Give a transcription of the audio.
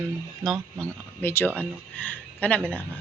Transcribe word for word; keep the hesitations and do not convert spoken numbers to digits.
No, mga medyo ano kana mina nga.